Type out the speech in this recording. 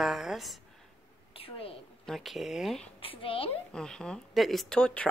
Bus. Train. Okay. Train. That is tow truck.